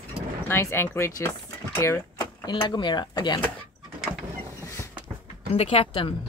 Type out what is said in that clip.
Nice anchorages here in La Gomera again. And the captain.